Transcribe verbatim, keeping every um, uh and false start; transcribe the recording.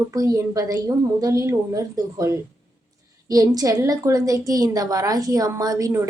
என்பதையும் முதலில் உணர்ந்து கொள். என் செல்ல குழந்தைக்கு இந்த வராகி அம்மாவினுடைய.